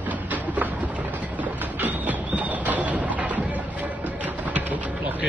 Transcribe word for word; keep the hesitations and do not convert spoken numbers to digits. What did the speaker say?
Oke.